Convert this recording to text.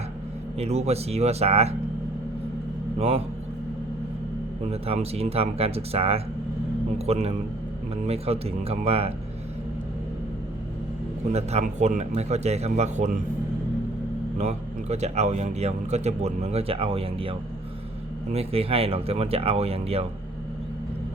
ไม่รู้ภาษีภาษา เนาะ คุณธรรมศีลธรรมการศึกษา บางคนน่ะมันไม่เข้าถึงคำว่า คุณธรรมคนน่ะไม่เข้าใจคำว่าคน เนาะมันก็จะเอาอย่างเดียว มันก็จะบ่นมันก็จะเอาอย่างเดียว มันไม่เคยให้หรอกแต่มันจะเอาอย่างเดียว